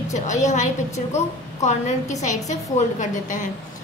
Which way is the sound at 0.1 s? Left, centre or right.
Left.